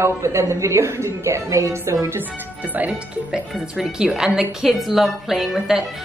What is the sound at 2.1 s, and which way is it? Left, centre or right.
Speech, right.